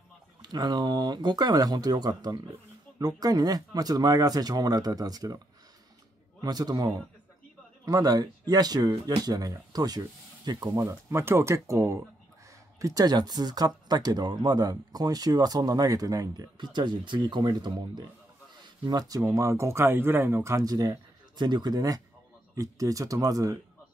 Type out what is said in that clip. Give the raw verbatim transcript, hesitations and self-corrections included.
あのー、ごかいまで本当良かったんで、ろっかいにね、まあちょっと前川選手ホームラン打たれたんですけど、まあちょっともう、まだ野手、野手じゃないや、投手、結構まだ、まあ今日結構、ピッチャー陣は使ったけど、まだ今週はそんな投げてないんで、ピッチャー陣次込めると思うんで、リマッチもまあごかいぐらいの感じで、全力でね、行って、ちょっとまず、